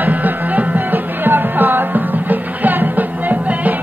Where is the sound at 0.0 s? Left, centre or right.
Right.